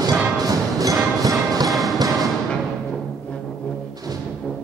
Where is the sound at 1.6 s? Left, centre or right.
Centre.